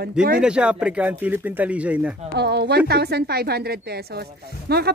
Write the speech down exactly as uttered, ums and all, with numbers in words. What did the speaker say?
Hindi na siya African, Philippine Talisay na. Oo, one thousand five hundred pesos. Mga